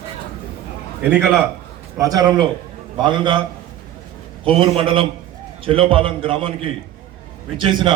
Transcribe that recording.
ఎన్నికల ప్రచారంలో భాగంగా కోవూరు మండలం చెర్లోపాలెం గ్రామానికి విచ్చేసిన.